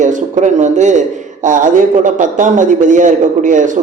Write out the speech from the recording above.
சுக்கிரன் வந்து அதே போல் 10ஆம் அதிபதியாக இருக்கக்கூடிய.